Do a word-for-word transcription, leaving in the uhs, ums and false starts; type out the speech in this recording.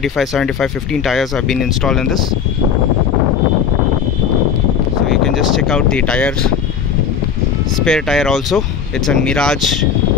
Five seventy-five fifteen tires have been installed in this. So you can just check out the tires, spare tire also. It's a Mirage.